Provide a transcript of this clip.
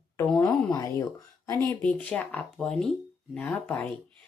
ટોણો માર્યો અને ભિક્ષા આપવાની ના પાડી.